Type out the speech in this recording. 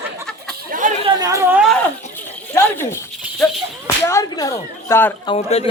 யாருக்குடா நேரம்? யாருக்கு யாருக்கு நேரம்? சார், அவன் பேச்சு.